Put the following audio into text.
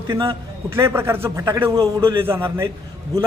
वतीनं कुठल्याही प्रकारचं फटाकडे उडवले जाणार नाहीत. गुलाल.